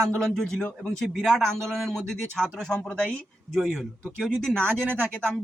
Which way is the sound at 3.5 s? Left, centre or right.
Centre.